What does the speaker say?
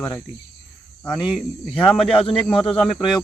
Variety. आणि ह्यामध्ये अजून एक महत्त्वाचा आम्ही प्रयोग.